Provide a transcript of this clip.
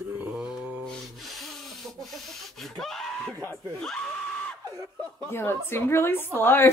You got this. Yeah, that seemed really slow.